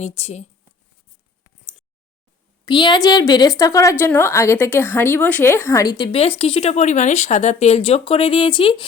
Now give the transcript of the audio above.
নিচ্ছি। পেঁয়াজের বেরেস্তা করার জন্য আগে থেকে হাঁড়ি বসে হাঁড়িতে বেশ কিছুটা পরিমাণে সাদা তেল যোগ করে দিয়েছি।